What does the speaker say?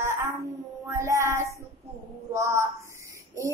ولا شكورا.